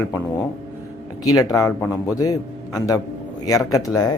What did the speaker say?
பண்ணுவோம். கீழே ட்ராவல் பண்ணும்போது அந்த இறக்கத்தில்.